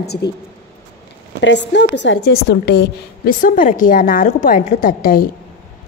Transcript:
మంచిది. Press note సరిచేస్తుంటే విశ్వంభరకి ఆ 4 పాయింట్లు తట్టాయి.